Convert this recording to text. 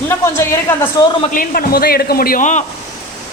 இன்னும் கொஞ்சம் இருக்குது. அந்த ஸ்டோர் ரூமை க்ளீன் பண்ணும்போது தான் எடுக்க முடியும்.